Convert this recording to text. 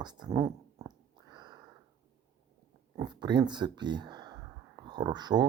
Ну, в принципі, хорошо.